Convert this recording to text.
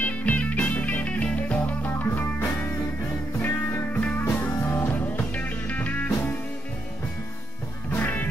(no speech)